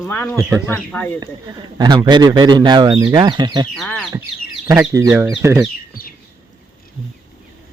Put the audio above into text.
માનવો ભગવાન થાય છે. આમ ફેરી ફેરીને આવવાનું કા? હા. થાકી જવાય.